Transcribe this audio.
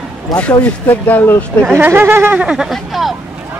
Watch how you stick that little stick in. Let go.